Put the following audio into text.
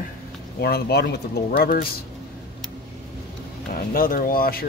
One on the bottom with the little rubbers. Another washer.